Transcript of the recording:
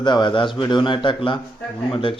दावायचा. आज व्हिडिओ नाही टाकला म्हणून म्हटलं.